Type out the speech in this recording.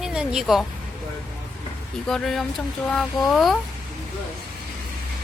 는 이거를 엄청 좋아하고.